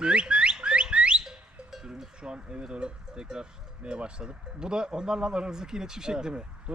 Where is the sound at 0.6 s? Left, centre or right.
Right.